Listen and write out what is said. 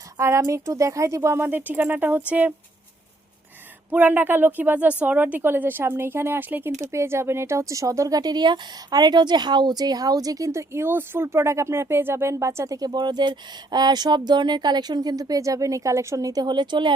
আর আমি একটু দেখাই দিব, আমাদের ঠিকানাটা হচ্ছে পুরান ঢাকা লক্ষ্মীবাজার সোহরাওয়ার্দী কলেজের সামনে। এখানে আসলে কিন্তু পেয়ে যাবেন। এটা হচ্ছে সদরঘাট এরিয়া, আর এটা হচ্ছে হাউজ। এই হাউজে কিন্তু ইউজফুল প্রোডাক্ট আপনারা পেয়ে যাবেন, বাচ্চা থেকে বড়দের সব ধরনের কালেকশন কিন্তু পেয়ে যাবেন। এই কালেকশন নিতে হলে চলে।